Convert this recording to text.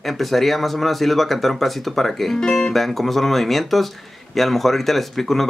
Empezaría más o menos así, les voy a cantar un pedacito para que vean cómo son los movimientos. Y a lo mejor ahorita les explico unos.